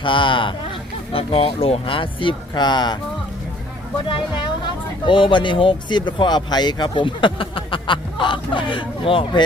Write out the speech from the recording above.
ค่ะ มะเงาะโล 50 ค่ะ บ่ได้แล้ว 50 โอ้ บัดนี้ 60 แล้ว ขออภัยครับผม เงาะแพ